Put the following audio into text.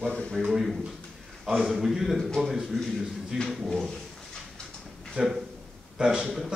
Сплати пайової участі. Але забудівник виконує свою інвестиційну угоду. Це перше питання.